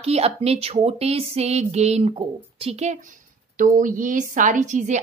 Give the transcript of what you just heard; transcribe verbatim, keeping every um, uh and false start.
कि अपने छोटे से गेन को, ठीक है। तो ये सारी चीजें।